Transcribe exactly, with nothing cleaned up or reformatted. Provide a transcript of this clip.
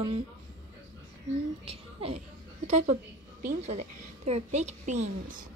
Um, okay. What type of beans were they? They were baked beans.